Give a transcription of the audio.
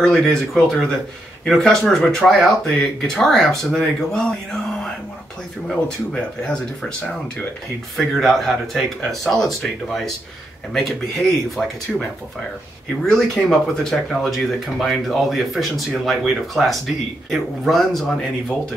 Early days of Quilter, that, you know, customers would try out the guitar amps and then they'd go, well, you know, I want to play through my old tube amp. It has a different sound to it. He'd figured out how to take a solid state device and make it behave like a tube amplifier. He really came up with a technology that combined all the efficiency and lightweight of Class D. It runs on any voltage.